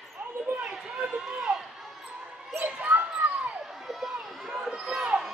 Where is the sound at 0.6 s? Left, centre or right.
Centre.